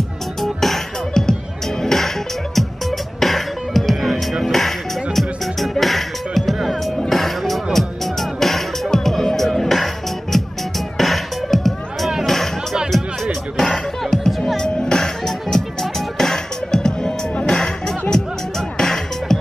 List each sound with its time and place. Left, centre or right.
0.4 s music: centre
11.0 s music: centre